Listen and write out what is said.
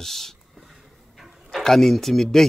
Can intimidate.